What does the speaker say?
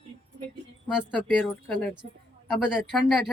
મસ્ત parrot colour છે. આ બધા ઠંડા.